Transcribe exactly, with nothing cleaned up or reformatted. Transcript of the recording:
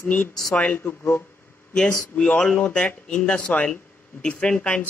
Need soil to grow? Yes, we all know that in the soil different kinds.